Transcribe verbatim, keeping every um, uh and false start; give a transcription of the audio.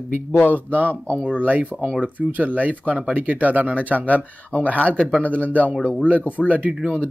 Big pass தான் அவங்களோட life, அவங்களோட ஃபியூச்சர் லைஃப்க்கான படிக்கட்டாக தான் நினச்சாங்க. அவங்க ஹேர் கட் பண்ணதுலேருந்து அவங்களோட உள்ள இருக்க ஃபுல் அட்டிடியூடும் வந்துட்டு.